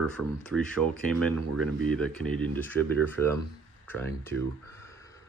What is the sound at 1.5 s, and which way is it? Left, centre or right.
Speech, right.